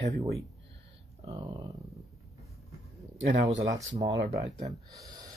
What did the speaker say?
Heavyweight. And I was a lot smaller back then.